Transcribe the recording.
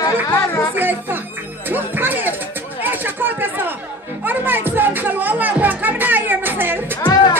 Pussy is fat. Look at it. Hey, Shakope, sir. On the mic sound so low. I want come and hear myself.